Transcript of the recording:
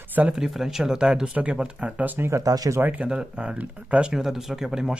Self referential होता है, दूसरों के ऊपर ट्रस्ट नहीं करता। शिज़ॉइड के अंदर ट्रस्ट नहीं होता दूसरों के ऊपर, इमोशनल।